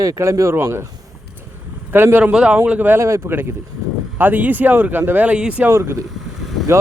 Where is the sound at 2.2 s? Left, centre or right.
Centre.